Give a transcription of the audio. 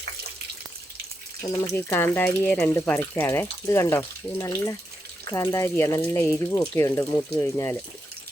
അപ്പം നമുക്ക് ഈ കാന്താരിയെ രണ്ട് പറിക്കാവേ. ഇത് കണ്ടോ, ഇത് നല്ല കാന്താരിയാണ്, നല്ല എരിവുമൊക്കെ ഉണ്ട് മൂത്ത് കഴിഞ്ഞാൽ.